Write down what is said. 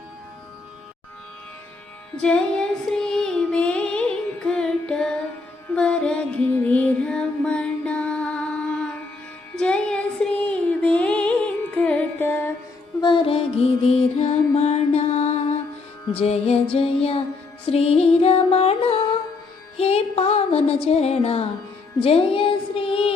జయ శ్రీ వెంకట వరగిరి రమణ, జయ శ్రీ వెంకట వరగిరి రమణ, జయ జయ శ్రీరమణ హే పావన చరణ, జయ శ్రీ.